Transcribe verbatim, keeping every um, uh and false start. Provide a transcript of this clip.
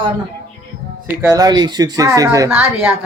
शिकायला लागली, शिक शिक शिक शिक. आली आता.